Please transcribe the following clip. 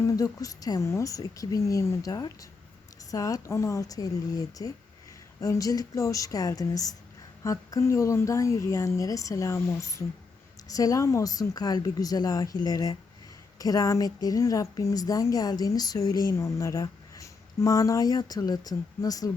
29 Temmuz 2024 saat 16.57. Öncelikle hoş geldiniz. Hakkın yolundan yürüyenlere selam olsun. Selam olsun kalbi güzel ahilere. Kerametlerin Rabbimizden geldiğini söyleyin onlara. Manayı hatırlatın. Nasıl